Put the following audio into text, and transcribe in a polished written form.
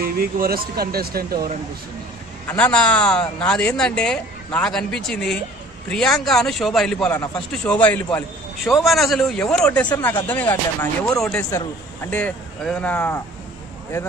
Week worst contestant ఎవరు అనిపిస్తుంది? అన్న నాదేంటంటే నాకు అనిపించింది ప్రియాంక అను శోభ వెళ్ళిపోవాలన్న. ఫస్ట్ శోభ వెళ్ళిపోవాలి. శోభాని అసలు ఎవరు ఓటేస్తారు నాకు అర్థమే కావట్లేదు అన్న. ఎవరు ఓటేస్తారు అంటే ఏదైనా.